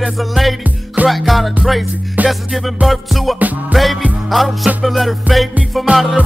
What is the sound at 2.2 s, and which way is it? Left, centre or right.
Music, right.